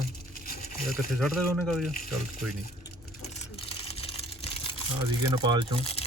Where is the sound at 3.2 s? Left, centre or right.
Centre.